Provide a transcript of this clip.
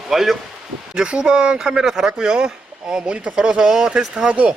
완료. 이제 후방 카메라 달았고요. 모니터 걸어서 테스트하고.